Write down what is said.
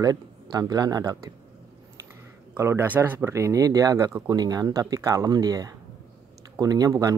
AMOLED tampilan adaptif. Kalau dasar seperti ini dia agak kekuningan tapi kalem dia. Kuningnya bukan